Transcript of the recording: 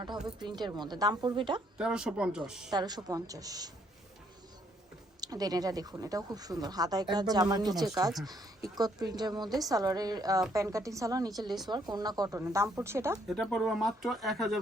হবে প্রিন্টের মধ্যে। দাম পড়বে এটা 1350। 1350। দেন এটা দেখুন, এটাও খুব সুন্দর, হাতায় কাজ, জামার নিচে কাজ, ইকত প্রিন্টের মধ্যে, সালোয়ারের প্যান কাটিং সালোয়ার, নিচে লেস ওয়ার্ক, ওড়না কটনের। দাম পড়ছে এটা? এটা পড়বে মাত্র 1000।